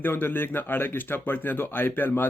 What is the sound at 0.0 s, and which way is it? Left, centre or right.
Speech, left.